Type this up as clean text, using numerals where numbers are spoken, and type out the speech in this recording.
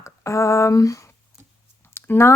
На